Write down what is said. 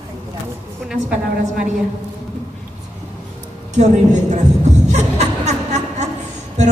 Unas palabras, María. Qué horrible el tráfico. Pero